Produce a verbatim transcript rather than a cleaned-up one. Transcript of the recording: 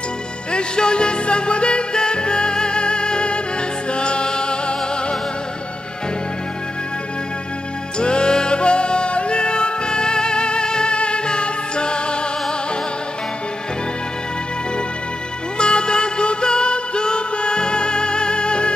E scioglie il sangue dint' 'e vene, sai. Te voglio bene assai, ma tanto tanto bene.